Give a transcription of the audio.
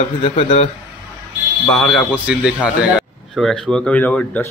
अभी देखो इधर बाहर का आपको सीन दिखाते हैं। सो सुबह का भी लगभग 10।